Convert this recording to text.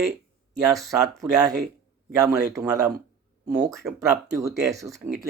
या सात पुऱ्या आहे ज्यामुळे तुम्हाला मोक्ष प्राप्ती होते असं सांगितले.